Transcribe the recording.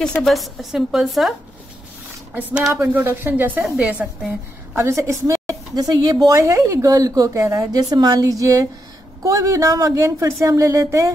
से बस सिंपल सा इसमें आप इंट्रोडक्शन जैसे दे सकते हैं। अब जैसे इसमें जैसे ये बॉय है, ये गर्ल को कह रहा है, जैसे मान लीजिए कोई भी नाम अगेन फिर से हम ले लेते हैं।